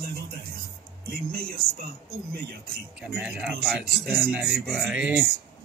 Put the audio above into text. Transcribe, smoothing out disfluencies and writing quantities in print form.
Les meilleurs spas au meilleur prix. Comment Jean-Paul Stan allez.